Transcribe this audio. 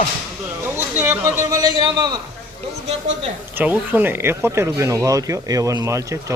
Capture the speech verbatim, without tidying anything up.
ચૌદ ને એકોતેર માં લઈ રામામાં ચૌદ એકોતેર. ચૌદસો ને એકોતેર રૂપિયાનો ભાવ થયો. એ વન માલ છે.